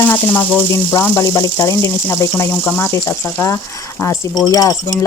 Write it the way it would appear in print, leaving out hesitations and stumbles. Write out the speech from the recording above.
Natin ng mga golden brown, balik-balik rin din, isinabay ko na yung kamatis at saka sibuyas. Then